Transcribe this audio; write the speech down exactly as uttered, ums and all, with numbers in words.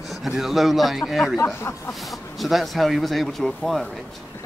and in a low-lying area. So that's how he was able to acquire it.